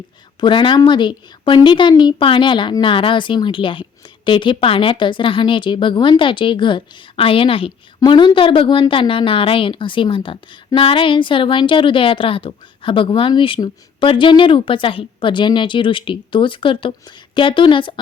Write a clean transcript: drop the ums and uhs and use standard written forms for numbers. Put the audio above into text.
पुराणांमध्ये पंडितांनी पाण्याला नारा असे म्हटले आहे. तेथे पाण्यातच राहण्याचे भगवंताचे घर आयन आहे. म्हणून तर भगवंतांना नारायण असे म्हणतात. नारायण सर्वांच्या हृदयात राहतो. हा भगवान विष्णू पर्जन्य रूपच आहे. पर्जन्याची वृष्टी तोच करतो. त्यातूनच.